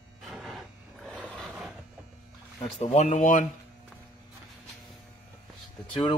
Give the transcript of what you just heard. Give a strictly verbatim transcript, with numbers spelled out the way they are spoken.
That's the one to one, the two to